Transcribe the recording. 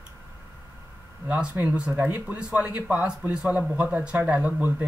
Last में हिंदू सरकार, ये पुलिस वाले के पास पुलिस वाला बहुत अच्छा डायलॉग बोलते।